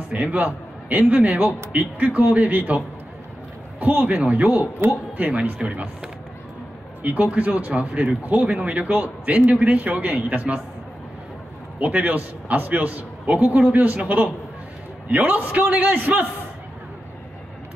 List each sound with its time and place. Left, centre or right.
0.1 s a man's voice: right
3.8 s speech: right
7.0 s a man's voice: right
11.8 s a man's voice: right